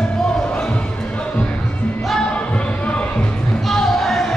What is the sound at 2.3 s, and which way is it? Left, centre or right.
Music, left.